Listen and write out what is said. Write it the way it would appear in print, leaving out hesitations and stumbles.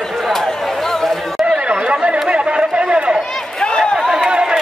Mira, para romper el hielo.